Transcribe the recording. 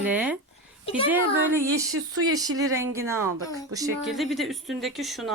Bir de böyle yeşil, su yeşili rengini aldık. Evet, bu şekilde. Bir de üstündeki şunu.